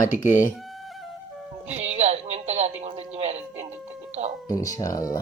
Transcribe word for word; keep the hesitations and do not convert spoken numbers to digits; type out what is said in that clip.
മാറ്റിക്കേ. ഈ കാ- ഇങ്ങനത്തെ കാര്യം കൊണ്ട് ഇനി വരരുത് എന്റെ അടുത്ത് കേട്ടോ. ഇൻഷാ അല്ലാ.